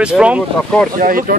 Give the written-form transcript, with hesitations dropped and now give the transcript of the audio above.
Is from? Of course, yeah, he.